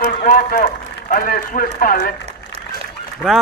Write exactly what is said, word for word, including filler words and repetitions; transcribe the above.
Il vuoto alle sue spalle. Bravo.